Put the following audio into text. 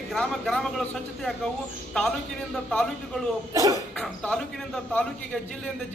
ಗ್ರಾಮ ಗ್ರಾಮಗಳು ಸ್ವಚ್ಛತೆ ಆಕ್ಕವು. ತಾಲೂಕಿನಿಂದ ತಾಲೂಕುಗಳು, ತಾಲೂಕಿನಿಂದ ತಾಲೂಕಿಗೆ, ಜಿಲ್ಲೆಯಿಂದ.